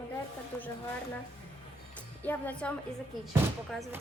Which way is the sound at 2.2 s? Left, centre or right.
Centre.